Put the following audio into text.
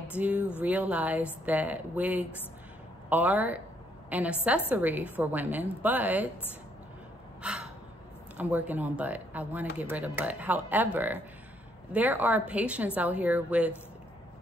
Do realize that wigs are an accessory for women, but I'm working on but. I want to get rid of but. However, there are patients out here with